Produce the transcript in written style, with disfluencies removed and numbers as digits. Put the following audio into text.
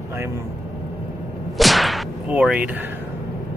I'm worried.